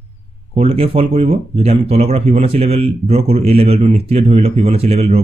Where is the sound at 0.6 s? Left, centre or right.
Right.